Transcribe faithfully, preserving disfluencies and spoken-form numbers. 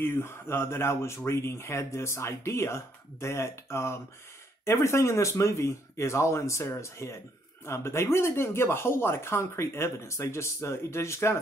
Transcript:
Uh, that I was reading had this idea that um, everything in this movie is all in Sarah's head. Um, but they really didn't give a whole lot of concrete evidence. They just, uh, they just kind of